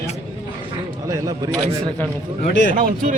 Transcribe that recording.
ಅಲ್ಲ, ಎಲ್ಲ ಬರೀ. ನೋಡಿ.